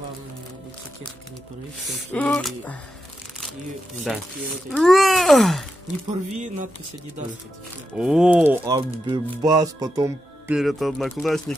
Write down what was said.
Главное, этикетка не порви всякие. И всякие вот эти. Не порви надпись Adidas. О, абибас, потом перед одноклассниками.